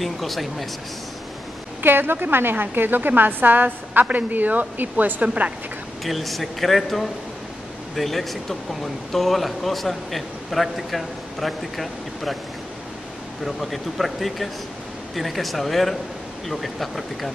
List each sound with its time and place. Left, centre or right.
0.0 s speech: centre
1.8 s a woman's voice: right
6.0 s speech: centre
13.4 s speech: centre